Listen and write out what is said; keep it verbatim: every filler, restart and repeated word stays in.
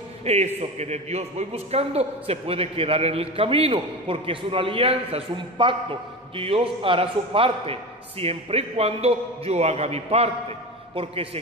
Eso que de Dios voy buscando se puede quedar en el camino, porque es una alianza, es un pacto. Dios hará su parte, siempre y cuando yo haga mi parte. Porque si